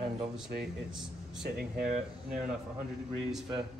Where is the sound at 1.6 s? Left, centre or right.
Right.